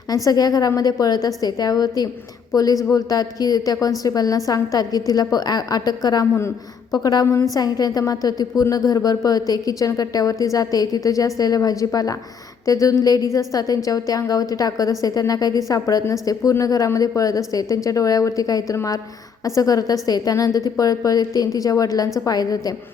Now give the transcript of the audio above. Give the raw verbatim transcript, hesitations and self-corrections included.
आणि सगळ्या घरामध्ये पळत असते. त्यावरती पोलीस बोलतात की त्या कॉन्स्टेबलना सांगतात की तिला प अटक करा म्हणून, पकडा म्हणून सांगितल्यानंतर मात्र ती पूर्ण घरभर पळते, किचन कट्ट्यावरती जाते, तिथं जे असलेला भाजीपाला ते दोन लेडीज असतात त्यांच्यावरती अंगावरती टाकत असते, त्यांना काही ती सापडत नसते. पूर्ण घरामध्ये पळत असते, त्यांच्या डोळ्यावरती काहीतरी मार असं करत असते. त्यानंतर ती पळत पळत येते आणि तिच्या वडिलांचं पाय धरते.